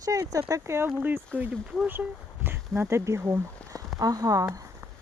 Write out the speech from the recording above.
Шеться таке облискують, боже. Надо бігом. Ага.